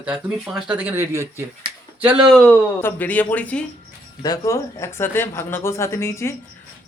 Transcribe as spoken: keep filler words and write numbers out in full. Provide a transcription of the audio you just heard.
তুমি পাঁচটা থেকে রেডি হচ্ছে। চলো সব বেরিয়ে পড়েছি, দেখো একসাথে ভাগনাকেও সাথে নিয়েছি।